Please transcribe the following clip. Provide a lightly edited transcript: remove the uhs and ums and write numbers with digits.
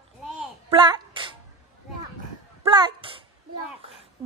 Red. Black. Black. Black.